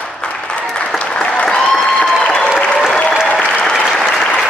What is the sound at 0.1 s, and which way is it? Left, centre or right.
Applause, centre.